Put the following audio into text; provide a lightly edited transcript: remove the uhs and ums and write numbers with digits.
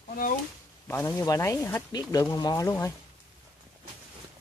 Có đâu. Bà nào như bà nấy hết biết đường mà mò luôn rồi.